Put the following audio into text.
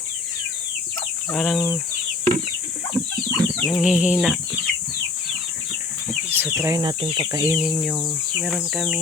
Parang nanghihina. So try natin pakainin yung meron kami.